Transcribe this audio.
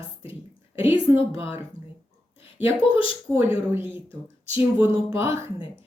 Настрій різнобарвний. Якого ж кольору літо, чим воно пахне?